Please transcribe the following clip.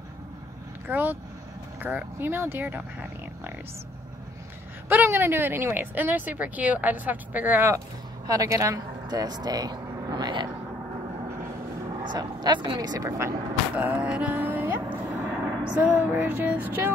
Female deer don't have antlers. But I'm gonna do it anyways. And they're super cute. I just have to figure out how to get them to stay on my head. So that's gonna be super fun. But yeah. So we're just chilling.